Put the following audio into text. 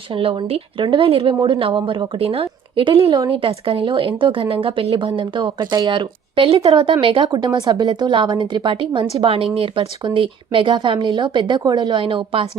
లో ఉండి 2023 నవంబర్ 1న ఇటలీలోని టస్కనీలో ఎంతో ఘనంగా పెళ్లి బంధంతో ఒక్కటయ్యారు. పెళ్లి తర్వాత మెగా కుటుంబ సభ్యులతో లావణ్య త్రిపాఠి మంచి బాండింగ్ ని ఏర్పరచుకుంది. మెగా ఫ్యామిలీలో పెద్ద కోడలు అయిన ఉపాసన.